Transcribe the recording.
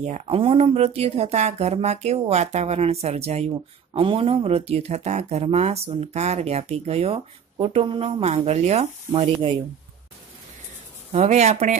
અમુનું મૃત્યુ થતાં ઘરમાં કેવું વાતાવરણ સર્જાયું? અમુનું મૃત્યુ થતાં ઘરમાં સુનકાર વ્યાપી ગયો, કુટુંબનું માંગલ્ય મરી ગયું. હવે આપણે